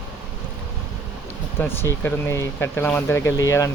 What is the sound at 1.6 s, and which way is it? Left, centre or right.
Speech, centre.